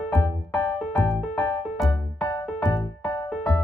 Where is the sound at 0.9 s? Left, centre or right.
Centre.